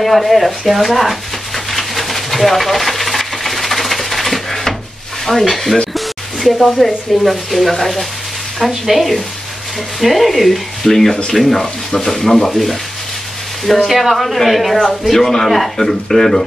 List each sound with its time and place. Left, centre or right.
0.0 s a sound: centre
5.2 s speech: centre
11.6 s speech: centre
12.1 s speech: centre
13.8 s speech: centre